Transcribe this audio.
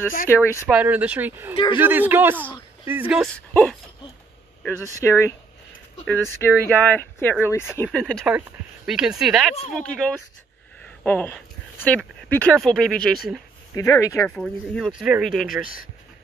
There's a scary spider in the tree. There's these ghosts. These ghosts. Oh, there's a scary guy. Can't really see him in the dark, but you can see that spooky ghost. Oh, be careful, baby Jason. Be very careful. He looks very dangerous.